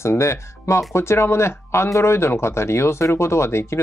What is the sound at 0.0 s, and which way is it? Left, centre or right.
Speech, left.